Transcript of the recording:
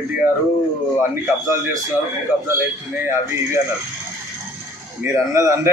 రెడ్డి గారు అన్ని కబ్జాలు చేస్తున్నారు, భూ కబ్జాలు అవుతున్నాయి, అవి ఇవి అన్నారు. మీరు అన్నది 100.